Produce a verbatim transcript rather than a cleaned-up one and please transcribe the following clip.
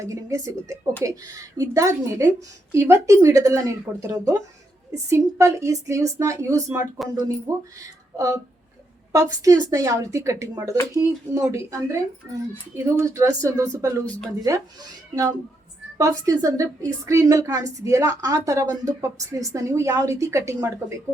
ನಿಮಗೆ ಸಿಗುತ್ತೆ. ಓಕೆ, ಇದಾದಮೇಲೆ ಇವತ್ತಿನ ವಿಡಿಯೋದಲ್ಲಿ ನಾನು ಹೇಳ್ಕೊಡ್ತಿರೋದು ಸಿಂಪಲ್ ಈ ಸ್ಲೀವ್ಸ್ನ ಯೂಸ್ ಮಾಡಿಕೊಂಡು ನೀವು ಪಫ್ ಸ್ಲೀವ್ಸ್ನ ಯಾವ ರೀತಿ ಕಟ್ಟಿಂಗ್ ಮಾಡೋದು. ಹೀಗೆ ನೋಡಿ, ಅಂದರೆ ಇದು ಡ್ರೆಸ್ ಒಂದು ಸ್ವಲ್ಪ ಲೂಸ್ ಬಂದಿದೆ. ಪಫ್ ಸ್ಲೀವ್ಸ್ ಅಂದರೆ ಈ ಸ್ಕ್ರೀನ್ ಮೇಲೆ ಕಾಣಿಸ್ತಿದೆಯಲ್ಲ, ಆ ಥರ ಒಂದು ಪಫ್ ಸ್ಲೀವ್ಸ್ನ ನೀವು ಯಾವ ರೀತಿ ಕಟ್ಟಿಂಗ್ ಮಾಡ್ಕೋಬೇಕು.